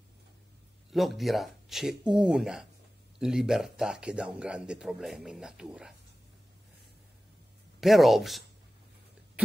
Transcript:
Locke dirà: c'è una libertà che dà un grande problema in natura. Per Hobbes.